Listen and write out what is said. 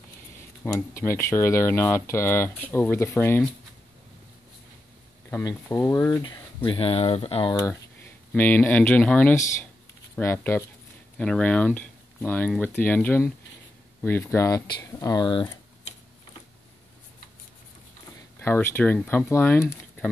Want to make sure they're not over the frame. Coming forward, we have our main engine harness wrapped up and around, lying with the engine. We've got our power steering pump line.